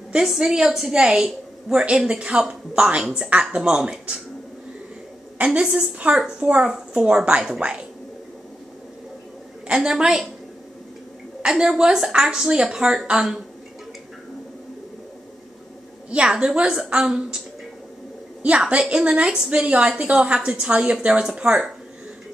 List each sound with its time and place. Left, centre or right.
0.1 s a woman's voice: centre
5.4 s a woman's voice: right
9.7 s a woman's voice: centre
11.4 s a woman's voice: centre
16.1 s a woman's voice: centre
18.4 s a woman's voice: right